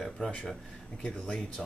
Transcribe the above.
Bit of pressure and keep the leads on.